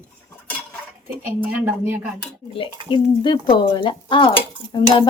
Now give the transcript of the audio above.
ഇത് എങ്ങനെ ഉണ്ടാവും ഞാൻ കാണിച്ചില്ലേ, ഇതുപോലെ ആവണം. എന്താ?